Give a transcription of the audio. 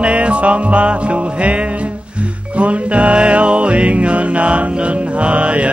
Nær som var du her. Kun dig og ingen anden har jeg.